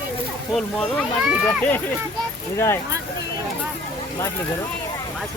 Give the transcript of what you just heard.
ફૂલ મોજ હો, માછલી ઘરે. વિદાય. માછલી ઘરો.